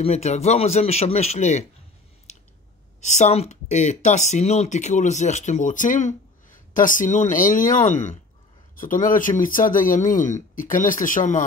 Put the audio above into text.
האקווריום הזה משמש ל sump, תא סינון, תקראו לזה איך שאתם רוצים, תא סינון עליון. זאת אומרת שמצד הימין ייכנס לשם.